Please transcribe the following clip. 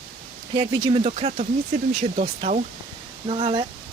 Jak widzimy, do kratownicy bym się dostał, no ale